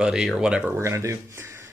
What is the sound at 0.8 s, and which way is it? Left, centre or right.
Speech, right.